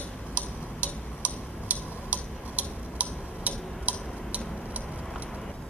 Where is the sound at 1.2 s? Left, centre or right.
Right.